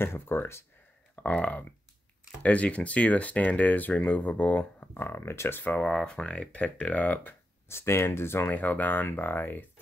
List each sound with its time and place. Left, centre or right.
0.0 s speech: left
1.1 s speech: left
5.9 s speech: centre
7.6 s speech: left